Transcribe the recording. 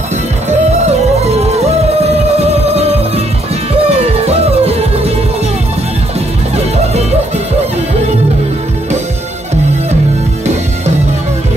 (no speech)